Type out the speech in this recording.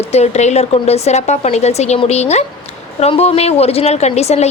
Trailer கொண்டு சிறப்பாக பணிகள் செய்ய முடியுங்க. ரொம்பவுமே ஒரிஜினல் கண்டிஷனில்.